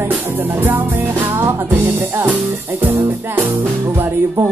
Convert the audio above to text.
Until I drown me out, I'm taking me up and getting me down. What do you want?